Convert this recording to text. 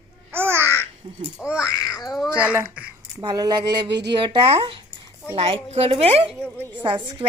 চলো, ভালো লাগলে ভিডিওটা লাইক করবে, সাবস্ক্রাইব।